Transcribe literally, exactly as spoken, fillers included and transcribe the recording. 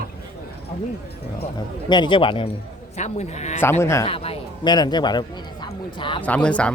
ครับแม่นี่เจ้าบาทเนี่ย สามหมื่นห้า สามหมื่นห้า แม่นั่นเจ้าบาทครับ สามหมื่นสาม สามหมื่นสาม.